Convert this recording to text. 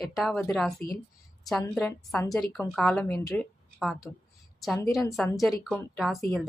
8வது ராசியில் சந்திரன் சஞ்சரிக்கும் காலம் என்று பார்த்தோம். சந்திரன் சஞ்சரிக்கும் ராசியில்.